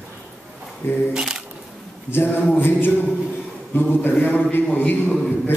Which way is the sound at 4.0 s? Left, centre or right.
Left.